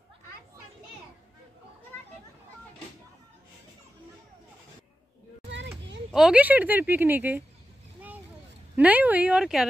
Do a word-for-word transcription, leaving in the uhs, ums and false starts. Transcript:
आज संडे है। होगी फिर तेरी पिकनिक? नहीं हुई। और क्या।